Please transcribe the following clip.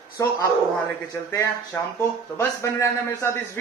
सो आपको वहां लेके चलते हैं शाम को। तो बस बने रहना मेरे साथ इस।